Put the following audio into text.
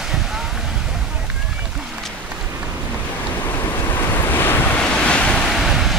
(no speech)